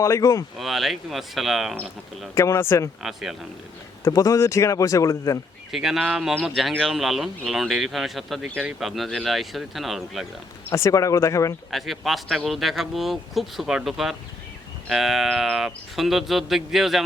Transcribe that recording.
আলাইকুম। ওয়ালাইকুম আসসালাম রহমতুল্লাহ। কেমন আছেন? আছি আলহামদুলিল্লাহ। তো প্রথমে যদি ঠিকানা পরিচয় বলে দিতেন। ঠিকানা মোহাম্মদ জাহাঙ্গীর আলম লালন, লালন ডেয়ারি ফার্মের স্বত্বাধিকারী, পাবনা জেলা ঈশ্বরদী থানা, অরণখোলা গ্রাম। আজকে কটা করে দেখাবেন? আজকে 5টা গরু দেখাবো, খুব সুপার ডুপার, সৌন্দর্য দিক দিয়েও যেমন।